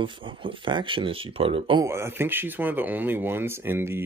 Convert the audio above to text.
What faction is she part of? Oh, I think she's one of the only ones in the